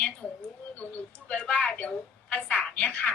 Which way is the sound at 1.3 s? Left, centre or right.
Centre.